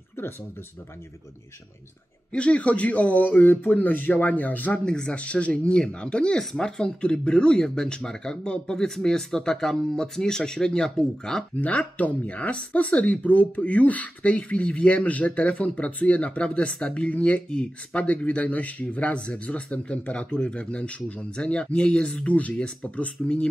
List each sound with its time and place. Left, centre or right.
2.3 s speech: left
4.8 s speech: left
5.2 s speech: left; by 11.4 s centre
11.5 s speech: left